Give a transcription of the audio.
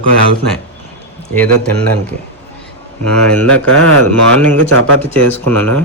వెళ్తున్నాయి ఏదో తినడానికి. ఇందాక మార్నింగ్ చపాతీ చేసుకున్నాను.